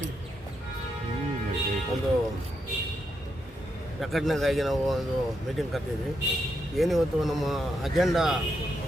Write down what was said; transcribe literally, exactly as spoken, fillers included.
ಒಂದು ಪ್ರಕಟಣೆಗಾಗಿ ನಾವು ಒಂದು ಮೀಟಿಂಗ್ ಕರ್ತಿದ್ವಿ. ಏನಿವತ್ತು ನಮ್ಮ ಅಜೆಂಡಾ.